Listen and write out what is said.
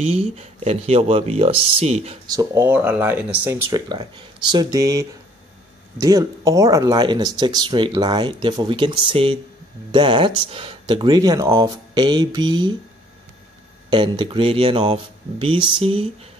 B, and here will be your C. So all are lie in the same straight line. So they all are lie in a straight line. Therefore, we can say that the gradient of AB and the gradient of BC.